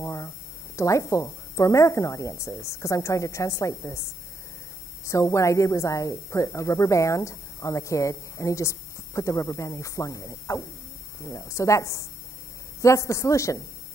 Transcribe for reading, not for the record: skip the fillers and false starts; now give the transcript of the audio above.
Delightful for American audiences, because I'm trying to translate this. So what I did was I put a rubber band on the kid, and he just put the rubber band and he flung it. Out, you know. So that's the solution.